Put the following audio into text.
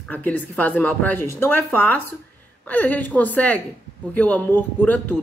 Aqueles que fazem mal pra gente. Não é fácil, mas a gente consegue, porque o amor cura tudo.